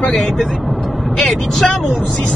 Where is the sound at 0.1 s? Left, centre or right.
Centre.